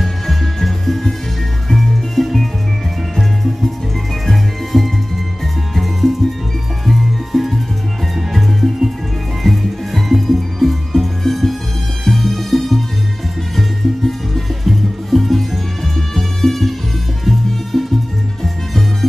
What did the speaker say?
(no speech)